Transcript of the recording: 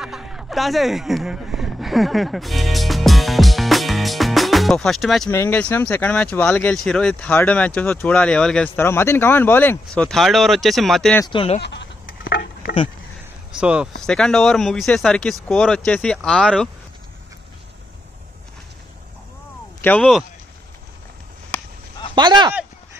టాసే. So first match మేము గెలిచినాం, second match వాళ్ళు గెలిచిరు, ఇది third match. So చూడాలి ఎవరు గెలుస్తారో. Matin come on bowling. So third over వచ్చేసి Matin వేస్తుండు. So second over ముగిసేసరికి score వచ్చేసి 6. కెవ్వు బాగా.